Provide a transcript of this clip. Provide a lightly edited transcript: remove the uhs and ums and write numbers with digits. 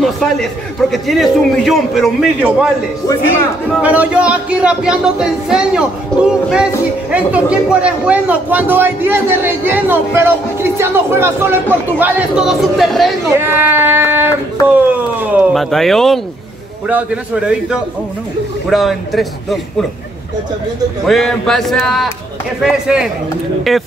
No sales porque tienes 1 millón, pero medio vales. Sí, pero yo aquí rapeando te enseño. Tú, Messi, en tu equipo eres bueno cuando hay 10 de relleno, pero Cristiano juega solo en Portugal, es todo su terreno. ¡Tiempo! Batallón. Jurado tiene su veredicto. Oh, no. Jurado en 3, 2, 1. Muy bien, pasa FSN.